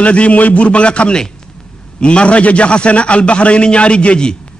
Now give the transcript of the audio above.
Alladi mooy buur ba nga xam ne maraja jaxase na albaxrayni ñaari géej yi.